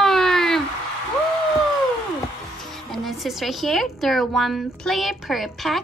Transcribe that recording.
Woo! And this is right here, there are one player per pack.